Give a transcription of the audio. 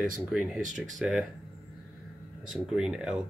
There's some green hystrix there. There's some green L.